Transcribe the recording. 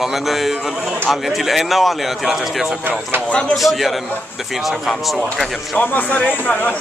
Men det är väl en av anledningarna till att jag skrev för Piraterna var att jag ser det finns en chans att åka helt klart.